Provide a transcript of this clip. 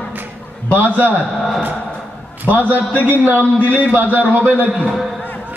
বাজার, বাজার থেকে নাম দিলেই বাজার হবে নাকি?